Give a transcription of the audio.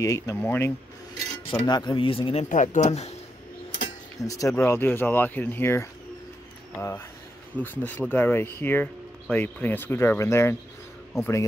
8 in the morning, so I'm not going to be using an impact gun. Instead, what I'll do is I'll lock it in here, loosen this little guy right here by putting a screwdriver in there and opening